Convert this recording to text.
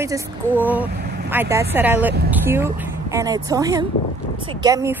To school, my dad said I look cute, and I told him to get me.